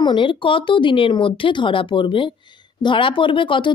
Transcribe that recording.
কত দিনের মধ্যে ধরা পড়বে? ধরা পড়বে কত?